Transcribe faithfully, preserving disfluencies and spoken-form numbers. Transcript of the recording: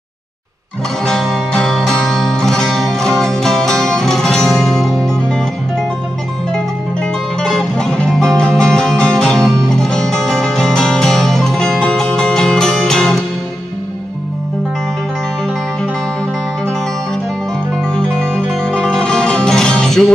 Всю.